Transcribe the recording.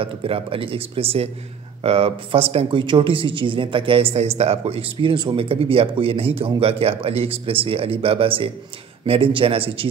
तो फिर आप अली एक्सप्रेस से फ़र्स्ट टाइम कोई छोटी सी चीज़ लें ताकि आहिस्ता आहिस्ता आपको एक्सपीरियंस हो। मैं कभी भी आपको ये नहीं कहूँगा कि आप अली एक्सप्रेस से, अली बाबा से, मेड इन चाइना से चीज़।